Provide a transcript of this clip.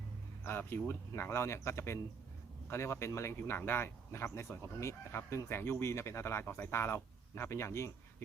ผิวหนังเราเนี่ยก็จะเป็น เขาเรียกว่าเป็นมะเร็งผิวหนังได้นะครับ ในส่วนของตรงนี้นะครับ ซึ่งแสง UV เนี่ยเป็นอันตรายต่อสายตาเรานะครับเป็นอย่างยิ่ง